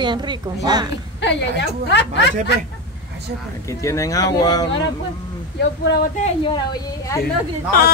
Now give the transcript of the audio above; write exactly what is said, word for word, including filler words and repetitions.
Bien rico. Ay, ay, ay. Va, Chepe. Aquí tienen agua. Señora, pues, yo pura botella, señora, oye. Ay, no, sí.